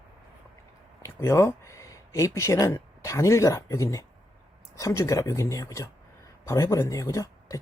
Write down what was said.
됐고요. APC는 단일 결합 여기 있네. 삼중 결합 여기 있네요. 그죠? 바로 해버렸네요. 그죠?